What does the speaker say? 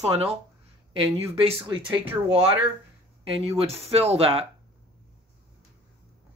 Funnel, and you basically take your water and you would fill that.